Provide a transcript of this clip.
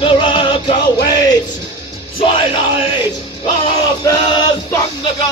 Ragnarok awaits, Twilight of the Thunder.